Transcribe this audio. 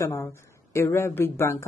A rare breed banker.